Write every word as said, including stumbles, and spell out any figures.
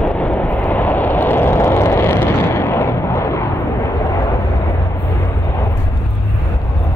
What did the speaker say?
(no speech)